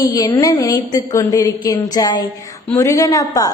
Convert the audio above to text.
என்ன நினைத்து கொண்டிருக்கின்றாய்? முருகனப்பா.